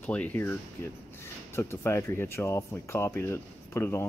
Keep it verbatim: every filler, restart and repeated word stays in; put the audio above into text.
Plate here, get took the factory hitch off, we copied it, put it on.